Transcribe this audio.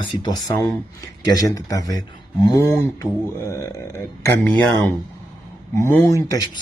Situação que a gente está a ver, muito caminhão, muitas pessoas.